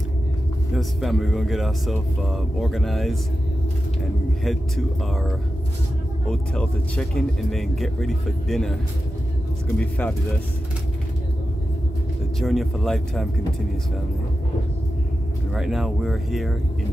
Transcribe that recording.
Yes, family, we're gonna get ourselves organized and head to our hotel to check in and then get ready for dinner. It's gonna be fabulous. The journey of a lifetime continues, family. And right now we're here in